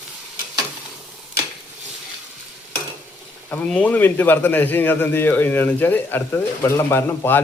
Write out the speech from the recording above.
അപ്പം 3 മിനിറ്റ് വറുത്തതിന് ശേഷം ഇതിനകത്ത് എന്ത് ചെയ്യുകയെന്ന് വെച്ചാൽ അടുത്തത് വെള്ളം പാരണം, പാൽ.